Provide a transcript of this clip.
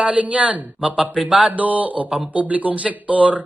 Galing yan, mapapribado o pampublikong sektor.